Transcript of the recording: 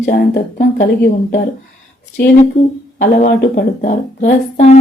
తత్వం కలిగి ఉంటారు. స్త్రీలకు అలవాటు పడతారు. గ్రహస్థానం.